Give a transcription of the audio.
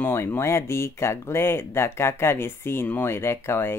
Moj, moja dika, gle da kakav je sin moj, rekao je.